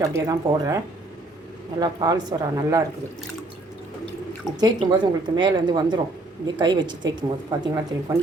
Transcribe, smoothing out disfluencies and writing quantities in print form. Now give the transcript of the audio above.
அப்படியே தான் போடுறேன். நல்லா பால் சொரா நல்லா இருக்குது. தேய்க்கும் போது உங்களுக்கு மேலேருந்து வந்துடும். இப்படி கை வச்சு தேய்க்கும் போது பார்த்தீங்களா தெரியும். கொஞ்சம்.